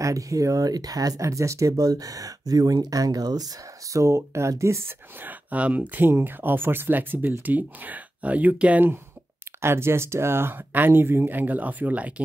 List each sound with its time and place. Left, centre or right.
0.0 s speech: right
3.9 s speech: right
5.2 s speech: right
9.6 s speech: right